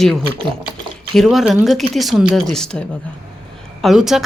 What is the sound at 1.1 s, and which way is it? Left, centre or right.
A woman's voice, centre.